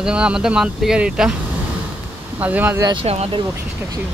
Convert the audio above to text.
আমাদের মান্থলি গাড়ি এটা মাঝে মাঝে আসে আমাদের বকশিস টকশিস।